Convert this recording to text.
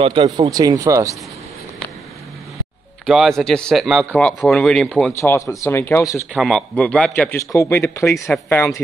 I'd go 14 first. Guys, I just set Malcolm up for a really important task, but something else has come up. Rabjab just called me. The police have found